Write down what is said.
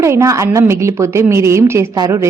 ఎప్పుడైనా అన్నం మిగిలిపోతే మీరు ఏం చేస్తారు?